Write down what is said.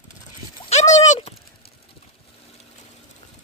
I'm leaving!